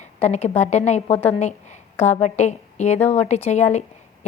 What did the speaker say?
తనకి బర్డెన్ అయిపోతుంది. కాబట్టి ఏదో ఒకటి చేయాలి.